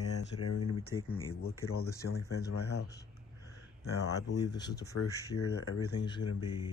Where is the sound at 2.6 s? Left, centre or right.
Left.